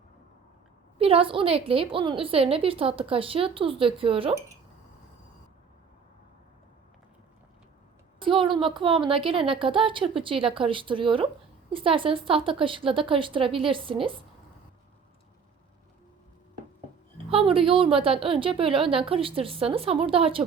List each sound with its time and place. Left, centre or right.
0.9 s a woman's voice: right
8.2 s a woman's voice: centre
17.3 s a woman's voice: right